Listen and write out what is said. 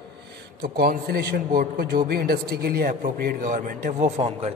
तो conciliation board को जो भी इंडस्ट्री के लिए अप्रोप्रिएट गवर्नमेंट है वो फॉर्म करती।